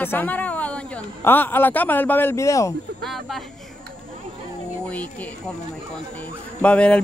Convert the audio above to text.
¿A la cámara o a Don John? Ah, a la cámara, él va a ver el video. Ah, va. Uy, que cómo me contesta. Va a ver el